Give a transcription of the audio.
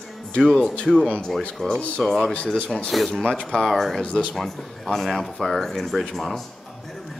Dual 2 ohm voice coils, so obviously this won't see as much power as this one on an amplifier in bridge mono.